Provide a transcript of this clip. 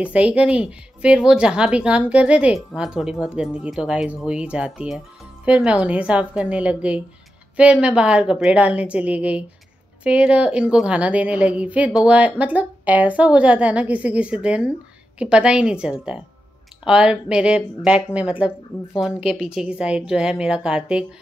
सही करी। फिर वो जहाँ भी काम कर रहे थे वहाँ थोड़ी बहुत गंदगी तो गाइस हो ही जाती है, फिर मैं उन्हें साफ़ करने लग गई। फिर मैं बाहर कपड़े डालने चली गई, फिर इनको खाना देने लगी, फिर बउआ, मतलब ऐसा हो जाता है ना किसी किसी दिन कि पता ही नहीं चलता है। और मेरे बैक में मतलब फ़ोन के पीछे की साइड जो है मेरा कार्तिक।